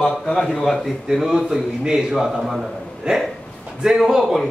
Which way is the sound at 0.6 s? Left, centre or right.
Centre.